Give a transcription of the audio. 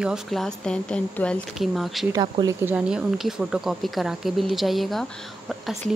Of class 10th and 12th की marksheet आपको लेके जानी है, उनकी फ़ोटोकॉपी करा के भी ले जाइएगा और असली।